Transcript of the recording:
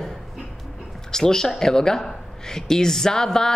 Slušaj, evo ga. I